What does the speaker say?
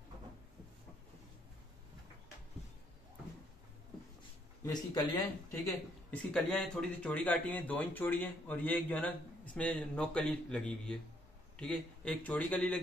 ये इसकी कलियां हैं, ठीक है। इसकी कलियां हैं थोड़ी सी चौड़ी काटी हैं, 2 इंच चौड़ी है, और ये एक जो है ना इसमें नोक कली लगी हुई है, ठीक है। एक चौड़ी कली लगी।